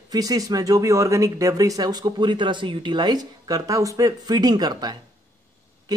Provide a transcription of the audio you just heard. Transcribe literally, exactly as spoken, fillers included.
Fishes में जो भी ऑर्गेनिक डेब्रिस है उसको पूरी तरह से यूटिलाइज करता है, उस पर फीडिंग करता है।